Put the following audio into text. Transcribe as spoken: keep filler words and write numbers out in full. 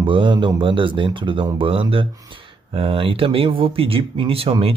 Umbanda, Umbandas dentro da Umbanda. Uh, e também eu vou pedir inicialmente